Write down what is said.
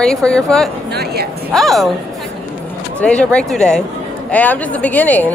Ready for your foot? Not yet. Oh, today's your breakthrough day. Hey, I'm just the beginning.